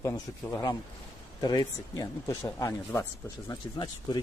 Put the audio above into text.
Певно, що кілограм 30, ні, ну пише, а ні, 20 пише, значить.